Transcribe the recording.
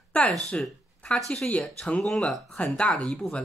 但是他其实也成功了很大的一部分。